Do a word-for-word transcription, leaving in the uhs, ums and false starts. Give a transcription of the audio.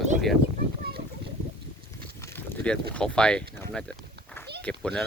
ทุเรียน สวนทุเรียนภูเขาไฟนะครับน่าจะ เก็บผลแล้ว